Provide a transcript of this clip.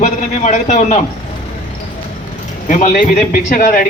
మేము అడుగుతా ఉన్నాం. మిమ్మల్ని ఇదేం భిక్ష కాదు.